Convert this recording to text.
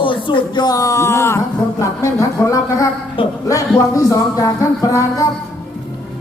สุดยอ แม่น ด ทั้งคนตัดแม่นทั้งคนรับนะครับ และพวงที่สองจากท่านประธานครับ